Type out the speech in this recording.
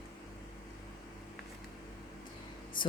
So